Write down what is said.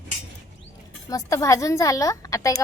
मस्त भाजून झालं. आता एका.